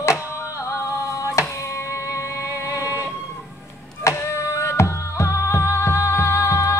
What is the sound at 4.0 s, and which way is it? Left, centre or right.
Music, left.